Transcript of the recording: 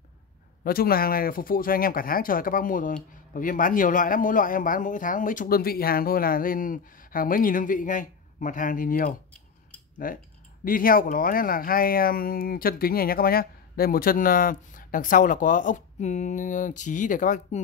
Nói chung là hàng này phục vụ cho anh em cả tháng trời các bác mua rồi. Bởi vì em bán nhiều loại lắm, mỗi loại em bán mỗi tháng mấy chục đơn vị hàng thôi là lên hàng mấy nghìn đơn vị ngay. Mặt hàng thì nhiều. Đấy. Đi theo của nó nhé là hai chân kính này nhé các bác nhé. Đây một chân đằng sau là có ốc chí để các bác.